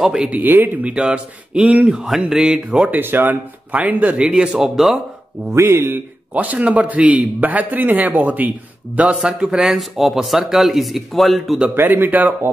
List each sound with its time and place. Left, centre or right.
0.0 s speech: centre
0.3 s speech: right
0.8 s a man's voice: centre
2.0 s speech: centre
2.9 s a man's voice: right; by 4.6 s centre
4.6 s speech: centre
5.5 s speech: right
6.3 s a man's voice: right; by 11.5 s centre
11.7 s speech: right